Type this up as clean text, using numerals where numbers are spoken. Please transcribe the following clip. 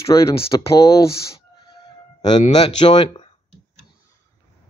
Street and St Paul's, and that joint.